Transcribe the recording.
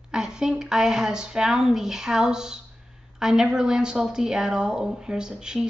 I think I has found the house. I never land salty at all. Oh, here's the cheese.